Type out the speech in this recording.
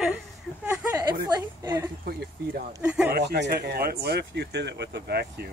It's like, What if you put your feet on it and walk on your hands? What if you hit it with a vacuum?